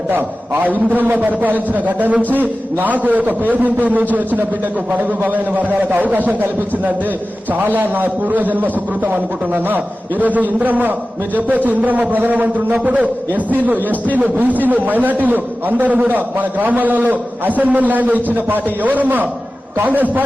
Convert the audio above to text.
ఆ ఇందిరమ్మ పరిపాలించిన గడ్డ నుంచి నాకు ఒక పేదింటి నుంచి వచ్చిన బిడ్డకు బడుగు బలైన వర్గాలకు అవకాశం కల్పించిందంటే చాలా నా పూర్వజన్మ సుకృతం అనుకుంటున్నానా. ఈరోజు ఇందిరమ్మ, మీరు చెప్పొచ్చు, ఇందిరమ్మ ప్రధానమంత్రి ఉన్నప్పుడు ఎస్సీలు, ఎస్టీలు, బీసీలు, మైనార్టీలు అందరూ కూడా మన గ్రామాలలో అసైన్మెంట్ ల్యాండ్ ఇచ్చిన పార్టీ ఎవరమ్మా? కాంగ్రెస్ పార్టీ.